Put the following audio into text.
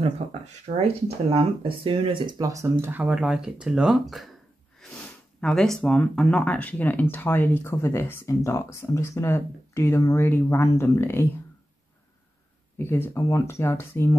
I'm going to pop that straight into the lamp as soon as it's blossomed to how I'd like it to look. Now this one, I'm not actually going to entirely cover this in dots. I'm just going to do them really randomly because I want to be able to see more.